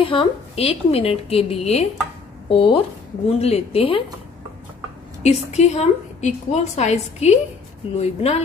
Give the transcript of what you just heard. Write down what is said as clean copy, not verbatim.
हम 1 मिनट के लिए और गूंद लेते हैं। इसकी हम इक्वल साइज की लोई बना।